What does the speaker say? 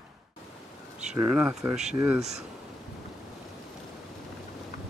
Sure enough, there she is.